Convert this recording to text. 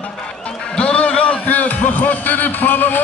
Дуруғ алтиед ба хотири паҳлавон.